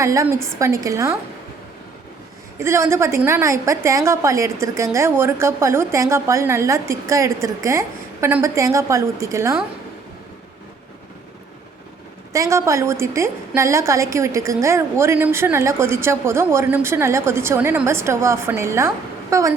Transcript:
நல்லா மிக்ஸ் பண்ணிக்கலாம். இதில் வந்து பார்த்திங்கன்னா நான் இப்போ தேங்காய் பால் எடுத்திருக்கேங்க. 1 கப் அளவு தேங்காய் பால் நல்லா திக்காக எடுத்திருக்கேன். இப்போ நம்ம தேங்காய் பால் ஊற்றிக்கலாம். தேங்காய் பால் ஊற்றிட்டு நல்லா கலக்கி விட்டுக்குங்க. ஒரு நிமிஷம் நல்லா கொதிச்சா போதும். ஒரு நிமிஷம் நல்லா கொதித்த உடனே நம்ம ஸ்டவ் ஆஃப் பண்ணிடலாம். இப்போ வந்து